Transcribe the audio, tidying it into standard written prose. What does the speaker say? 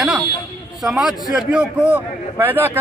है ना, समाज सेवियों को पैदा।